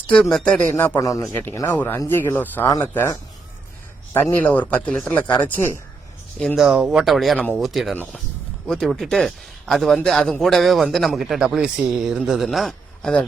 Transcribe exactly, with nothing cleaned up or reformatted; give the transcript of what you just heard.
First method என்ன பண்ணணும்னு கேட்டிங்கன்னா, ஒரு அஞ்சு கிலோ சாணத்தை தண்ணியில் ஒரு பத்து லிட்டரில் கரைச்சி இந்த ஓட்டை வழியாக நம்ம ஊற்றிடணும். ஊற்றி விட்டுட்டு அது வந்து அது கூடவே வந்து நம்மக்கிட்ட டபிள்யூசி இருந்ததுன்னா அந்த.